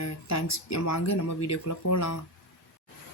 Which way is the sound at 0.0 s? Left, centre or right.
Left.